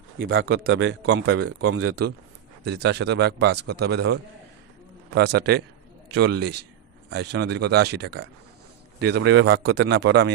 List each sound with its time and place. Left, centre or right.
0.2 s speech: right
2.6 s a man's voice: right